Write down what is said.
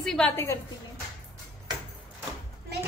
सी बातें करती है।